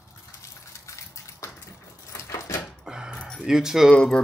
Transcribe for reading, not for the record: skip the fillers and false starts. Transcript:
YouTube, we're